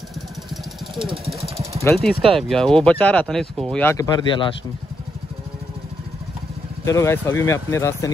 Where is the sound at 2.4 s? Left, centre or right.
Centre.